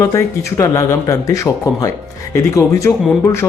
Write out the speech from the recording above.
কিছুটা লাগাম টানতে সক্ষম হয়। এদিকে অভিযোগ, মণ্ডল।